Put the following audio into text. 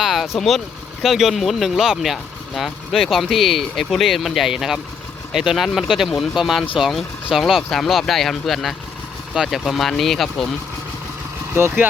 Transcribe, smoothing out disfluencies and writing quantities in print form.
สมมุติเครื่องยนต์หมุนหนึ่งรอบเนี่ยนะด้วยความที่ไอ้พูเล่มันใหญ่นะครับ ไอ้ตัวนั้นมันก็จะหมุนประมาณ2รอบ3รอบได้ครับเพื่อนนะ ก็จะประมาณนี้ครับผม ตัวเครื่อง